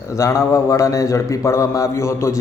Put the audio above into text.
રાણાવાવવાળાને ઝડપી પાડવામાં આવ્યો હતો.